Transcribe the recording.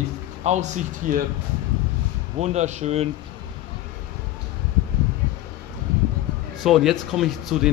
Aussicht hier, wunderschön. So, und jetzt komme ich zu den